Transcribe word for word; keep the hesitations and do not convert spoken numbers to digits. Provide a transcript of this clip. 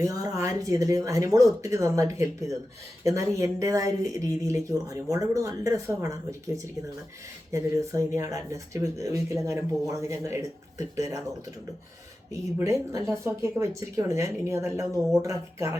വേറെ ആരും ചെയ്തില്ല. അനുമോൾ ഒത്തിരി നന്നായിട്ട് ഹെൽപ്പ് ചെയ്തു തന്നു. എന്നാലും എന്റേതായൊരു രീതിയിലേക്ക് അനുമോളുടെ വീട് നല്ല രസമാണ് കാണാൻ ഒരുക്കി വെച്ചിരിക്കുന്നതാണ്. ഞാനൊരു ദിവസം ഇനി അവിടെ നെക്സ്റ്റ് വീക്കിലെങ്ങാനും പോവുകയാണെങ്കിൽ ഞങ്ങൾ എടുത്തിട്ട് തരാമെന്ന് ഓർത്തിട്ടുണ്ട്. ഇവിടെ നല്ല രസമാക്കിയൊക്കെ വെച്ചിരിക്കുകയാണ് ഞാൻ. ഇനി അതെല്ലാം ഒന്ന് ഓർഡറാക്കി കറക്റ്റ്.